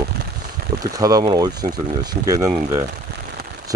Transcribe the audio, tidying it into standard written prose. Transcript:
어떻게 하다 보면 50cm로 이제 심게 됐는데.